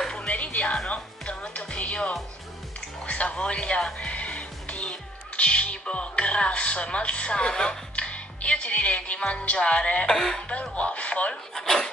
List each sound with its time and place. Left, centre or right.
0.1 s music: left
1.6 s music: left
3.1 s speech: left
4.0 s music: left
7.9 s speech: left
11.5 s speech: centre